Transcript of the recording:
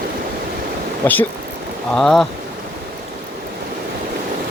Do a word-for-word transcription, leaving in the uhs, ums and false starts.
와슈! 아.